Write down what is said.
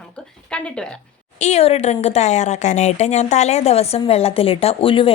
നമുക്ക് കണ്ടിട്ട് വരാം. ഈ ഒരു ഡ്രിങ്ക് തയ്യാറാക്കാനായിട്ട് ഞാൻ തലേ ദിവസം വെള്ളത്തിലിട്ട ഉലുവ.